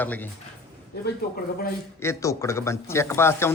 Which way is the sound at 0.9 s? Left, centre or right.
Left.